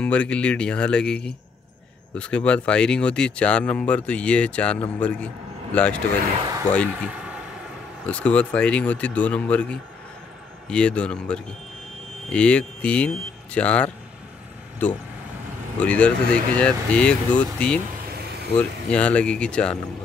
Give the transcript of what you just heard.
Number की lead यहाँ लगेगी। उसके बाद फायरिंग होती है 4 नंबर, तो ये है 4 नंबर की लास्ट वाली कॉइल की। उसके बाद फायरिंग होती है 2 नंबर की, ये 2 नंबर की, 1 3 4 2। और इधर से देखी जाए तो 1 2 3 और यहाँ लगेगी 4 नंबर।